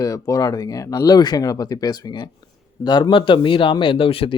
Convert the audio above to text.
போராடுவீங்க, நல்ல விஷயங்களை பற்றி பேசுவீங்க, தர்மத்தை மீறாமல் எந்த விஷயத்தையும்.